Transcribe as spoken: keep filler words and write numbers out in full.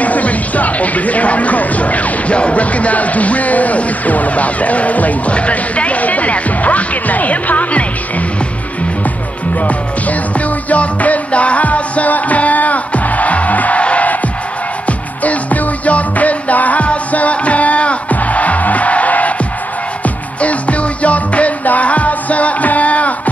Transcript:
Tippity top of the hip hop culture. Y'all recognize the real. It's all about that flavor. The station that's rocking the hip hop nation. Is New York in the house right now? Is New York in the house right now? Is New York in the house right now?